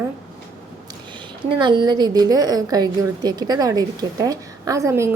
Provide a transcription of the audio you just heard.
ഇനി നല്ല രീതിയിൽ കഴുകി വൃത്തിയാക്കിയിട്ട് അത് അവിടെ ഇരിക്കട്ടെ. ആ സമയം.